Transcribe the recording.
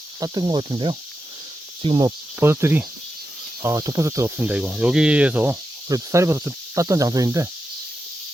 땄던 것 같은데요. 지금 뭐 버섯들이, 독버섯들 없습니다. 이거 여기에서 그래도 싸리버섯 좀 땄던 장소인데.